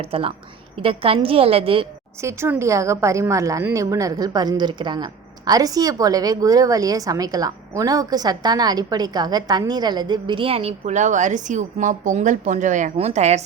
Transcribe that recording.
பயன்படுத்தலாம். இதை கஞ்சி அல்லது சிற்றுண்டியாக பரிமாறலாம்னு நிபுணர்கள் பரிந்துரைக்கிறாங்க. அரிசியை போலவே குதிரைவாலியை சமைக்கலாம். உணவுக்கு சத்தான அடிப்படைக்காக தண்ணீர் அல்லது பிரியாணி, புலாவ், அரிசி உப்புமா, பொங்கல் போன்றவையாகவும் தயார்.